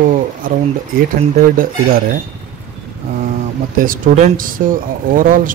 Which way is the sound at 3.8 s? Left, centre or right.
Right.